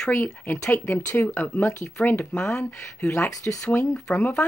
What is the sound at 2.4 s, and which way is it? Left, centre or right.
Speech, centre.